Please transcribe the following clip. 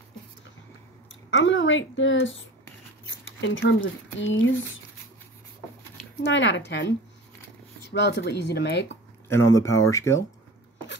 I'm going to rate this, in terms of ease, 9 out of 10. It's relatively easy to make. And on the power scale?